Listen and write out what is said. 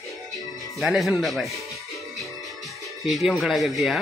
गाने सुन रहा भाई, KTM खड़ा कर दिया।